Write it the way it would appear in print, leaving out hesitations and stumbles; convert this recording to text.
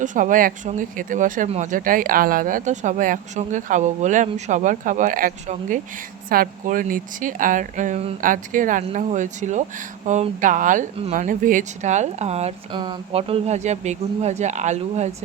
তো সবাই একসঙ্গে খেতে বসার মজাটাই আলাদা। তো সবাই একসঙ্গে খাবো বলে আমি সবার খাবার একসঙ্গে সার্ভ করে নিচ্ছি। আর আজকে রান্না হয়েছিল ডাল, মানে ভেজ ডাল, আর পটল ভাজা, বেগুন ভাজা, আলু ভাজা।